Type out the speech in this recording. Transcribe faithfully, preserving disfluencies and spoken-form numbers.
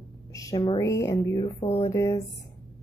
Shimmery and beautiful it is.